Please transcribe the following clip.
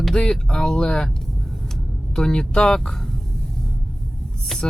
Але то не так. Це.